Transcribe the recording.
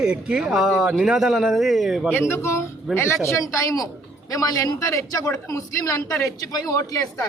ఎక్కి ఆ నినాదాలు అనేది వాళ్ళు ఎందుకు? ఎలక్షన్ టైము మిమ్మల్ని ఎంత రెచ్చగొడితే ముస్లింలు అంతా రెచ్చిపోయి ఓట్లేస్తారు.